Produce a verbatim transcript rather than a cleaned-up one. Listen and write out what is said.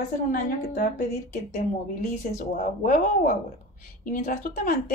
Va a ser un año que te va a pedir que te movilices o a huevo o a huevo. Y mientras tú te mantengas